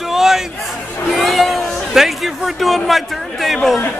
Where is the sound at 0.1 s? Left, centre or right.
Centre.